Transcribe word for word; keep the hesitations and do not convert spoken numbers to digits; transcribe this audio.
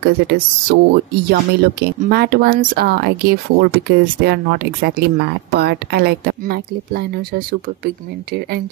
Because it is so yummy looking. Matte ones, uh, I gave four because they are not exactly matte, but I like them. MAC lip liners are super pigmented and